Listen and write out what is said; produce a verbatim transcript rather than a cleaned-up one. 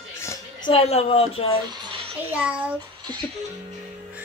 Say hello, R J. Hello.